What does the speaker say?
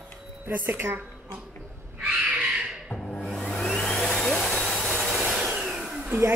Pra secar, ó. E